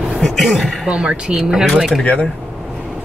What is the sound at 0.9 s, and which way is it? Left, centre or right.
Speech, right.